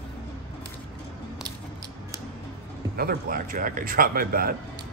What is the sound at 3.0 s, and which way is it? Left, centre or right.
A man's voice, right.